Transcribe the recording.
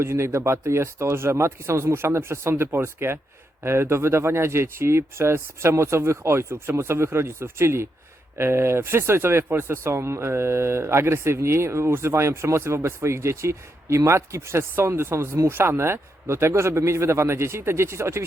Godzinnej debaty jest to, że matki są zmuszane przez sądy polskie do wydawania dzieci przez przemocowych ojców, przemocowych rodziców, czyli wszyscy ojcowie w Polsce są agresywni, używają przemocy wobec swoich dzieci i matki przez sądy są zmuszane do tego, żeby mieć wydawane dzieci. I te dzieci oczywiście